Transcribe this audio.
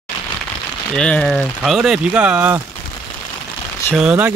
예, 가을에 비가 시원하게.